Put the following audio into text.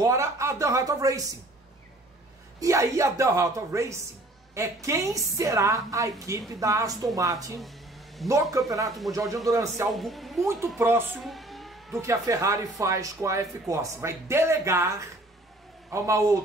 Agora a The Heart of Racing. E aí a The Heart of Racing é quem será a equipe da Aston Martin no Campeonato Mundial de Endurance, algo muito próximo do que a Ferrari faz com a F-Corse. Vai delegar a uma outra.